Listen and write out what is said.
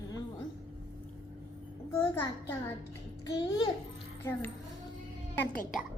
Tiga.